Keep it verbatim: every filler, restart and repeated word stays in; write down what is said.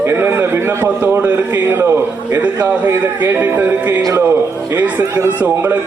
என்னென்ன விண்ணப்பத்தோடு இருக்கீங்களோ, எதுக்காக இதை கேட்டுட்டு இருக்கீங்களோ, இயேசு கிறிஸ்து உங்களை.